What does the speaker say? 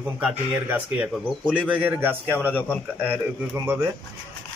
এরকম কাটিং এর গাছকে ইয়ে করবো। পলিব্যাগের গাছকে আমরা যখন এরকমভাবে।